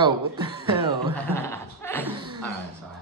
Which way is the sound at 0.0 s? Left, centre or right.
Centre.